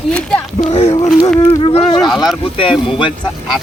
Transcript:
ভাই, আমার শালার পুতে মোবাইল।